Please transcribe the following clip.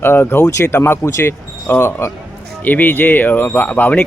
ઘઉં છે, તમાકુ છે, એવી જે વાવણી.